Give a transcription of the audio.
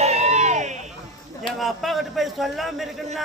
எங்க அப்பா கிட்ட போய் சொல்லாம இருக்குன்னா.